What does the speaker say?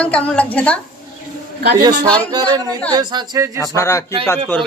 কেমন লাগছে তা? এই যে সরকারের নির্দেশ আছে যে আপনারা কি কাজ করবেন?